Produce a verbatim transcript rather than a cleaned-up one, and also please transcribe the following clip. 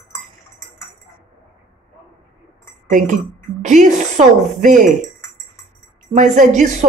Tem que dissolver, mas é dissolver.